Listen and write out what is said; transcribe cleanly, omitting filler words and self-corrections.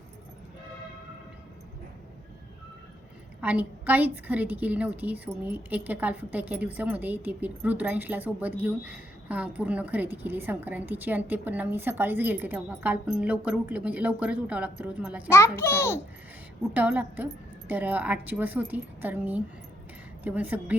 आणि काहीच खरेदी केली नव्हती. सो मी एका काल फक्त एका दिवसामध्ये ते पण रुद्रांशला सोबत घेऊन पूर्ण खरेदी केली संक्रांतीची. आणि ते पण ना मी सकाळीच गेलते तेव्हा. काल पण लवकर उठले, म्हणजे लवकरच उठावं लागतं रोज मला, 4-4:30 उठावं लागतं. तर 8ची बस होती, तर मी ते पण सगळी.